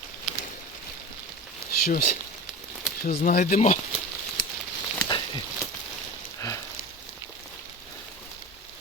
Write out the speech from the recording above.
Щось, що знайдемо.